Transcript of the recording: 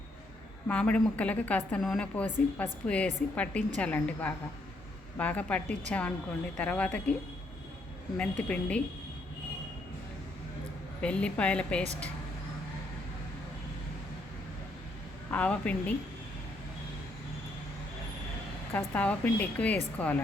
మామిడి ముక్కలకు కాస్త నూనె పోసి పసుపు వేసి పట్టించాలండి. బాగా బాగా పట్టించామనుకోండి, తర్వాతకి మెంతిపిండి, వెల్లిపాయల పేస్ట్, ఆవపిండి, కాస్త ఆవపిండి ఎక్కువ వేసుకోవాలి.